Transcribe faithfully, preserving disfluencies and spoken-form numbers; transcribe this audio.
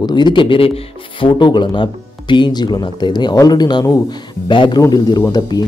ಇದಕ್ಕೆ ಬೇರೆ ಫೋಟೋಗಳನ್ನು, ಪಿ ಎನ್ ಜಿಗಳನ್ನು ಹಾಕ್ತಾ ಇದ್ದೀನಿ. ಆಲ್ರೆಡಿ ನಾನು ಬ್ಯಾಕ್ಗ್ರೌಂಡ್ ಇಲ್ದಿರುವಂಥ ಪಿ ಎನ್.